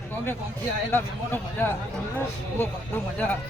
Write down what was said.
ગમે ગોમથી આયેલા મહેમાનો મજા, ભક્તો મજા.